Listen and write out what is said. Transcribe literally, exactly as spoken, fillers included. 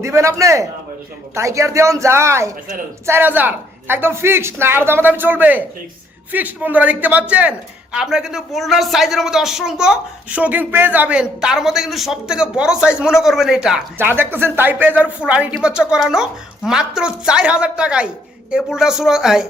দিবেন আপনি? না ভাই, এটা সম্ভব। তাই কি আর দেওয়ান যায়? ভাই, চার হাজার। চার হাজার একদম ফিক্সড না আর দামাদামি চলবে? ফিক্স। ফিক্সড। বন্ধুরা দেখতে পাচ্ছেন, আপনারা কিন্তু বোল্ডার সাইজের মধ্যে অসংখ্য শৌখিন পেয়ে যাবেন। তার মধ্যে কিন্তু সব থেকে বড় সাইজ মনে করবেন এটা, যা দেখতেছেন তাই পেয়ে যাবেন। ফুল আনি বাচ্চা করানো মাত্র চার হাজার টাকায় এই বোল্ডার।